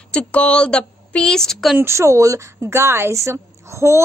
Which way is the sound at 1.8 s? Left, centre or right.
Right.